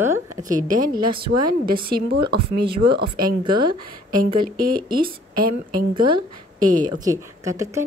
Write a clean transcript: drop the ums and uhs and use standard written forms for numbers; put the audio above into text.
Okay, then last one, the symbol of measure of angle. Angle A is M angle A. Okay, katakan.